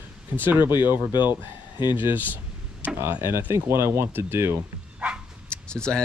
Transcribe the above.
Considerably overbuilt hinges. And I think what I want to do, since I